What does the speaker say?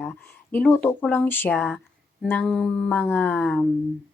Niluto ko lang siya ng mga